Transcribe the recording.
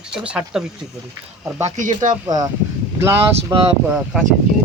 হিসাবে 60টা বিক্রি করি। আর বাকি যেটা গ্লাস বা কাঁচের জিনিস।